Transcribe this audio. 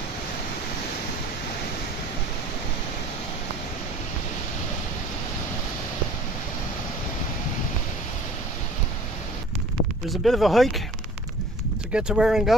There's a bit of a hike to get to where I'm